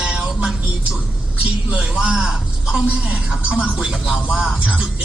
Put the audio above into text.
แล้วมันมีจุดพลิกเลยว่าพ่อแม่ครับเข้ามาคุยกับเราว่าหยุด